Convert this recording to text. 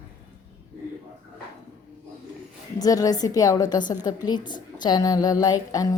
जर रेसिपी आवडत असेल तर प्लीज चॅनलला लाईक आणि